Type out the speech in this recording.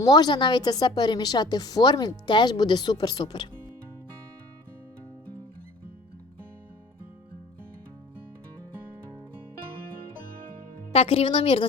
Можна навіть це все перемішати в формі, теж буде супер-супер. Так рівномірно.